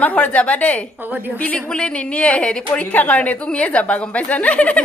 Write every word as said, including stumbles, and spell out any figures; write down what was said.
আমাৰ ঘৰত যাবা দেই। পিলিক বোলে নিনিয়ে হেৰি পৰীক্ষাৰ কাৰণে, তুমিয়ে যাবা, গম পাইছানে?